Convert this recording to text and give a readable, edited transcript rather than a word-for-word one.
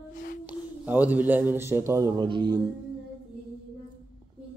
أعوذ بالله من الشيطان الرجيم.